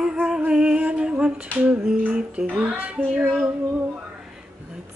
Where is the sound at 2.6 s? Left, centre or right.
Right.